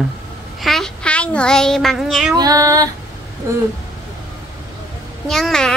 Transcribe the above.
Hai người bằng nhau. Ừ. Nhưng mà.